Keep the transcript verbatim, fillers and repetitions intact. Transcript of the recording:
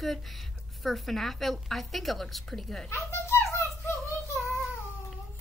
Good for FNAF. It, I think it looks pretty good. I think it looks pretty good.